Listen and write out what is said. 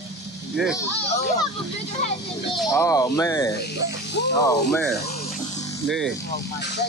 Yeah. You have a bigger head than me. Oh man. Oh man. Yeah.